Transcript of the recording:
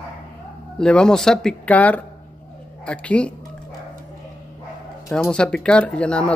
Le vamos a picar aquí. Le vamos a picar y ya nada más.